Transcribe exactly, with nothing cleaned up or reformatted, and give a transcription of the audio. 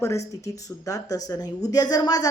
परिस्थितीत सुद्धा तसं नाही. उद्या जर माझा.